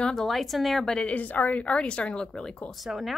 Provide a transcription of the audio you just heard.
Don't have the lights in there, but it is already starting to look really cool. So now